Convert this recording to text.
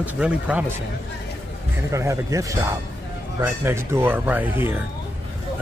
Looks really promising. And they're going to have a gift shop right next door right here.